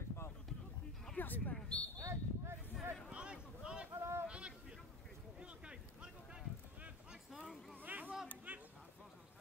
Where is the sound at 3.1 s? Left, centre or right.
Centre.